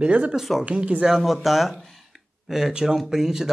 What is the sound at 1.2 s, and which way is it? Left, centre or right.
Speech, centre.